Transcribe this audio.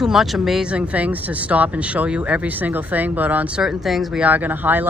Too much amazing things to stop and show you every single thing, but on certain things we are going to highlight.